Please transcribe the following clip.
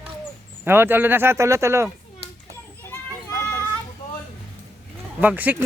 Oh, tulo na sa, tulo, tulo. Bagsik.